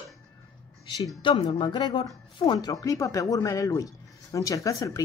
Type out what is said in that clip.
Și domnul McGregor fu într-o clipă pe urmele lui. Încercă să-l